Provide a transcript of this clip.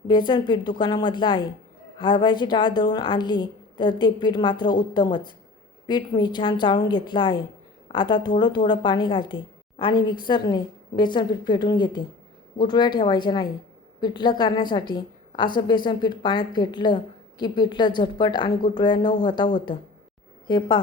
बेसन पीठ दुकानामधलं आहे. हरभऱ्याची डाळ दळून आणली तर ते पीठ मात्र उत्तमच. पीठ मी छान चाळून घेतलं आहे. आता थोडं थोडं पाणी घालते आणि मिक्सरने बेसन पीठ फेटून घेते. गुठळ्या ठेवायच्या नाही. पिठलं करण्यासाठी असं बेसन पीठ पाण्यात फेटलं की पिठलं झटपट आणि गुठळ्या न होता होतं. हे पहा.